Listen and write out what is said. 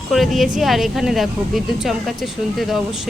করে দিয়েছি। আর এখানে দেখো বিদ্যুৎ চমকাচ্ছে, শুনতে তো অবশ্যই।